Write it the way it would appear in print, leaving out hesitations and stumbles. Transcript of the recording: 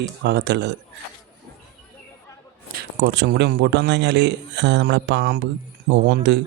ഭാഗത്തുള്ളത്. കുറച്ചും കൂടി മുമ്പോട്ട് വന്നു കഴിഞ്ഞാൽ നമ്മളെ പാമ്പ്, ഓന്ത്.